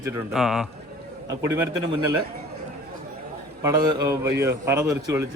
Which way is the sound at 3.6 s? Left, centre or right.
Centre.